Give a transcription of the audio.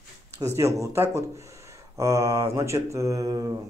Сделал вот так вот. Значит,